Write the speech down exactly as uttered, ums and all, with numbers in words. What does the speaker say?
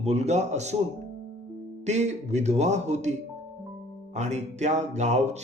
मुलगा असून ती विधवा होती आणि त्या गावची.